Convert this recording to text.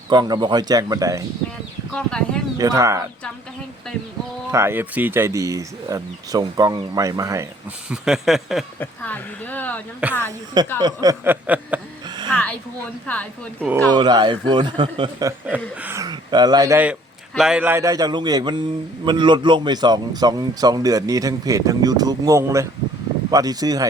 กล้องก็บ่ค่อยแจ้งปานใด แม่นกล้องก็แห้ง เดี๋ยวถ้า ความจำก็แห้งเต็มโอ้ ถ้า FC ใจดีส่งกล้องใหม่มาให้ ถ่ายอยู่เด้อยังถ่ายอยู่คือเก่าถ่ายไอโฟนถ่ายไอโฟนคือ โอ้ เก่า ถ่ายโฟน รายได้จากลุงเอกมันลดลงไป2 เดือนนี้ทั้งเพจทั้ง YouTube งงเลย ว่าที่ซื้อให้